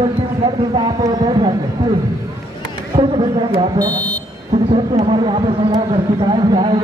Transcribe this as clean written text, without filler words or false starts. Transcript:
Team खिलाड़ी आप बैठ जाएंगे प्लीज, थोड़ा सा बैठ जाएंगे आप, क्योंकि थोड़ी हमारे यहाँ पर महिला दर्शिकाएं भी आए।